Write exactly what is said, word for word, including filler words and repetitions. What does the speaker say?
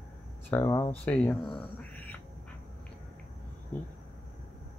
So I'll see you.